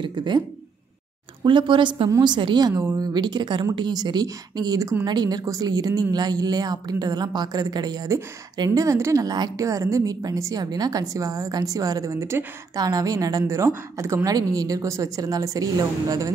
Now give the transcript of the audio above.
இருக்குது. உள்ளே போகிற ஸ்பெம்மும் சரி, அங்கே வெடிக்கிற கருமுட்டையும் சரி, நீங்கள் இதுக்கு முன்னாடி இன்னர் கோர்ஸில் இருந்தீங்களா இல்லையா அப்படின்றதெல்லாம் பார்க்குறது கிடையாது. ரெண்டும் வந்துட்டு நல்லா ஆக்டிவாக இருந்து மீட் பண்ணிச்சு அப்படின்னா கன்சீவ் ஆகிறது வந்துட்டு தானாகவே நடந்துடும். அதுக்கு முன்னாடி நீங்கள் இன்டர் கோர்ஸ் வச்சுருந்தாலும் சரி, இல்லை உங்கள் அதை வந்து.